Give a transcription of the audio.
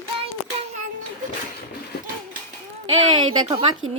এই দেখো পাখি।